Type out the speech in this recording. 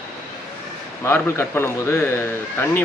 Marble cut பண்ணும்போது தண்ணி.